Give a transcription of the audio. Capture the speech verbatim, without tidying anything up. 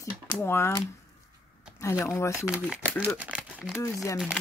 Petits points. Allez, on va s'ouvrir le deuxième.